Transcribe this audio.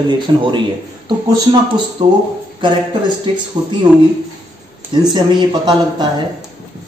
Reaction हो रही है। तो कुछ ना कुछ तो करेक्टरिस्टिक्स होती होंगी जिनसे हमें ये पता लगता है।